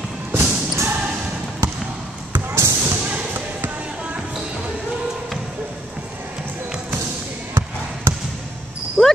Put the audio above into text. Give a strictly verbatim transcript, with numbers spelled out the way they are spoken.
Look.